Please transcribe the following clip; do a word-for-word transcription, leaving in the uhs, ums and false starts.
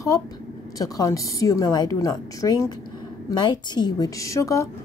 Cup to consume. Now, I do not drink my tea with sugar.